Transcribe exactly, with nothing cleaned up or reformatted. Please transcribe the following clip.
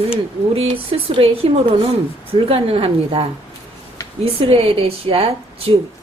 우리 스스로의 힘으로는 불가능합니다. 이스라엘의 씨앗, 즉.